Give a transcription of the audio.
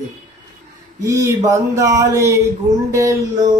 ఈ బంధాలే గుండెల్లో.